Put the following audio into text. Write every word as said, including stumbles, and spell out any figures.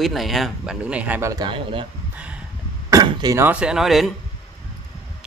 Này ha, bạn đứng này hai ba cái rồi đó. Thì nó sẽ nói đến.